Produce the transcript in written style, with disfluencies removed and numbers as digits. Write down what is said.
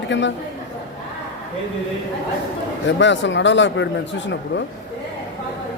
కింద అబ్బాయి అసలు నడవలేకపోయాడు మేము చూసినప్పుడు.